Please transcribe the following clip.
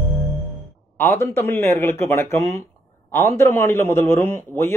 ஆதன் தமிழ் நேயர்களுக்கு வணக்கம். ஆந்திர மாநில முதல்வரும்